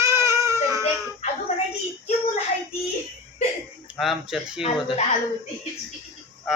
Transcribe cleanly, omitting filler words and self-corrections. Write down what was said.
तरी अगं म्हणायची इतकी मुलं आहे ती. आमच्यात ही होत. हलवून हलवून द्यायची.